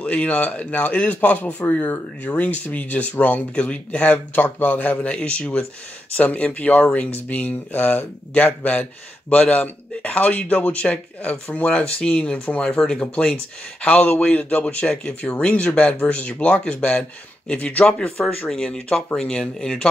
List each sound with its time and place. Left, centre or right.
0.0 s speech: centre